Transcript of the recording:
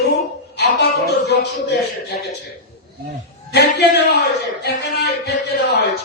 আপাতত জকসুতে এসে ঠেকেছে, ঠেকিয়ে দেওয়া হয়েছে, ঠেকে নাই, ঠেকিয়ে দেওয়া হয়েছে।